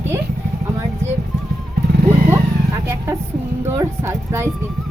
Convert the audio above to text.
আমার যে বোনপো, তাকে একটা সুন্দর সারপ্রাইজ।